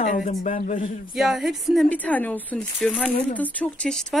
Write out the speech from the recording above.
Aldım ben, veririm sana. Ya hepsinden bir tane olsun istiyorum. Hani yıldız çok çeşit var.